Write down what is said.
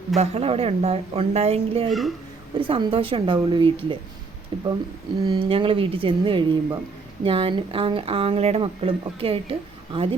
ബഹളം അവിടെ ഉണ്ടായെങ്കിലേ ഒരു സന്തോഷം ഉണ്ടാവുള്ളൂ വീട്ടിൽ. ഇപ്പം ഞങ്ങൾ വീട്ടിൽ ചെന്ന് കഴിയുമ്പം ഞാൻ ആങ്ങളയുടെ മക്കളും ഒക്കെ ആയിട്ട് ആദ്യം.